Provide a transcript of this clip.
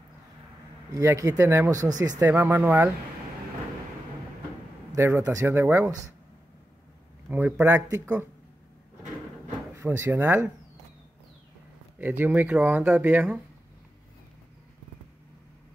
Y aquí tenemos un sistema manual de rotación de huevos. Muy práctico, funcional. Es de un microondas viejo.